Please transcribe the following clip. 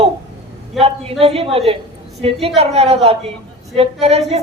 या तीनही मध्ये शेती करणाऱ्या जाती शेतकऱ्याशी.